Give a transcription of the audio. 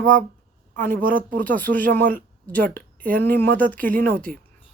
नवाब आणि भरतपूरचा सूर्यमल जट यांनी मदत केली नव्हती.